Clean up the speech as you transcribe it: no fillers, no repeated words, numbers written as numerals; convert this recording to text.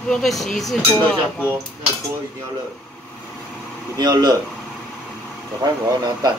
不用再洗一次锅。热一下锅，那个锅一定要热，一定要热。我要拿蛋。